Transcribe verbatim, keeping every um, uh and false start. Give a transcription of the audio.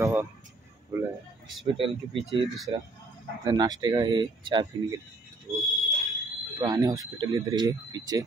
बोला हॉस्पिटल के पीछे ही दूसरा इधर नाश्ते का है, चाय पीने के लिए। तो पुराने हॉस्पिटल इधर ही है पीछे।